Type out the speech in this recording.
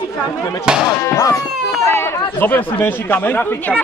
Zober si menší kameň.